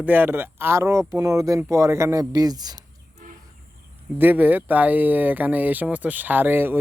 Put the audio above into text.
দেওয়ার আরও 15 দিন পর এখানে বীজ দেবে, তাই এখানে এই সমস্ত সারে।